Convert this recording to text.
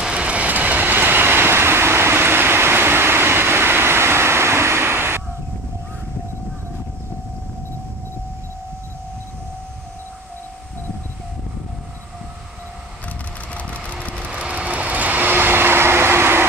(no speech)